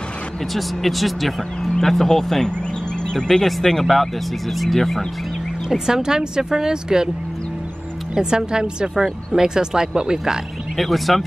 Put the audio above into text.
It's just different. That's the whole thing. The biggest thing about this is it's different. And sometimes different is good. And sometimes different makes us like what we've got. It was something.